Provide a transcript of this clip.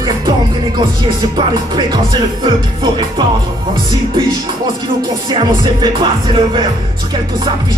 Répandre et négocier, c'est pas les paix quand c'est le feu qu'il faut répandre. En 6 piges, en ce qui nous concerne, on s'est fait passer le verre. Sur quelques affiches.